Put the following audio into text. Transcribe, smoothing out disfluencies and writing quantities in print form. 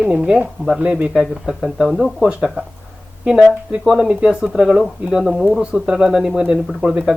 ನಿಮಗೆ ಬರಲೇಬೇಕಾಗಿರ್ತಕ್ಕಂಥ ಒಂದು ಕೋಷ್ಟಕ. ಇನ್ನು ತ್ರಿಕೋನಮಿತಿಯ ಸೂತ್ರಗಳು, ಇಲ್ಲಿ ಒಂದು ಮೂರು ಸೂತ್ರಗಳನ್ನು ನಿಮಗೆ ನೆನಪಿಟ್ಕೊಳ್ಬೇಕಾಗ್ತದೆ.